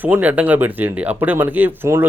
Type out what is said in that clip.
ఫోన్ని అడ్డంగా పెడితేయండి, అప్పుడే మనకి ఫోన్లో.